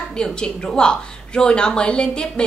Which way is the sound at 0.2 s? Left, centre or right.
Centre.